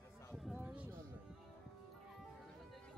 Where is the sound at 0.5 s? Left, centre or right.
Right.